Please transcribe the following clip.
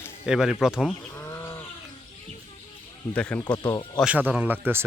এবারই প্রথম। দেখেন কত অসাধারণ লাগতেছে।